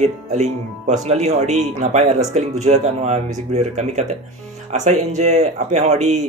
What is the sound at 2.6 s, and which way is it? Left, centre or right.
Speech, right.